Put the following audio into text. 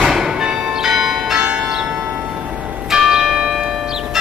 (no speech)